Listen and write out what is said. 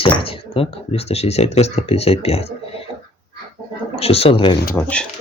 Так, 260, 355. 600 гривень, коротше.